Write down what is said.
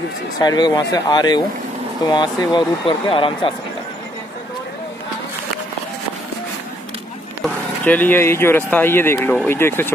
Side वगैरह वहाँ से आ रहे हो तो वहाँ से वह रूट पकड़ के आराम से आ सकता है। चलिए ये जो रास्ता है ये देख लो, ये जो 126।